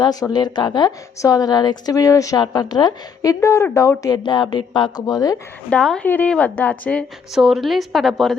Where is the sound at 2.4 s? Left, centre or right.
Left.